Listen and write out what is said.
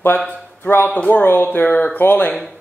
But throughout the world, they're calling.